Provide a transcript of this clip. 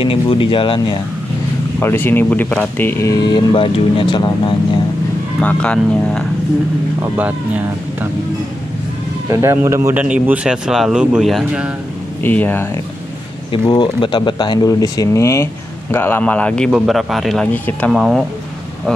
Ibu di jalan ya. Kalau di sini Ibu diperhatiin bajunya, celananya, makannya, obatnya, vitaminnya. Udah, mudah-mudahan Ibu sehat selalu, Bu ya. Iya. Ibu betah-betahin dulu di sini. Nggak lama lagi, beberapa hari lagi kita mau.